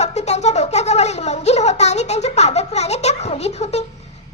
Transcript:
फक्त त्यांच्या डोक्याजवळील मंगील होता आणि त्यांचे पादत्राणे त्या खोलीत होते.